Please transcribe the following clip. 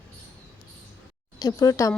ఇప్పుడు.